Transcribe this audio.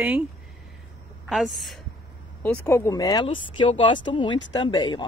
Tem os cogumelos, que eu gosto muito também, ó.